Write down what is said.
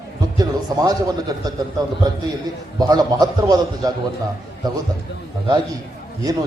ನೃತ್ಯಗಳು ಸಮಾಜವನ್ನು ಕಟ್ಟತಕ್ಕಂಥ ಒಂದು ಪ್ರಕ್ರಿಯೆಯಲ್ಲಿ ಬಹಳ ಮಹತ್ತರವಾದಂಥ ಜಾಗವನ್ನ ತಗೋತವೆ. ಹಾಗಾಗಿ ಏನು.